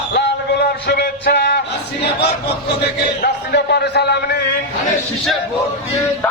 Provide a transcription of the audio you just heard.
লাল গোলাপ শুভেচ্ছা। পক্ষ থেকে। নাসরিন আপার সালাম নিন। শীষে ভোট দিন।